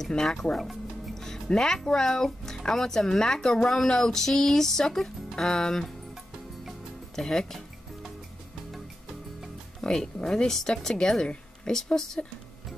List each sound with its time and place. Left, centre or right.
0.1 s speech: centre
7.2 s speech: centre
9.8 s speech: centre